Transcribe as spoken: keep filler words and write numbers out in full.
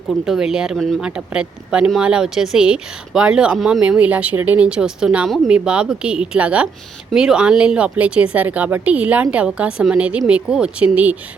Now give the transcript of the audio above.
కుంటూ వెళ్ళారు అనమాట. ప్రతి పనిమాల వచ్చేసి వాళ్ళు, అమ్మ మేము ఇలా షిరిడి నుంచి వస్తున్నాము, మీ బాబుకి ఇట్లాగా మీరు ఆన్లైన్లో అప్లై చేశారు కాబట్టి ఇలాంటి అవకాశం అనేది మీకు వచ్చింది.